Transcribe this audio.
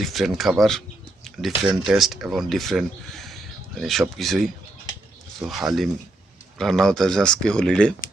Different খাবার, different taste এবং different মানে সব কিছুই। তো হালিম রান্না হতে আজকে হলিডে।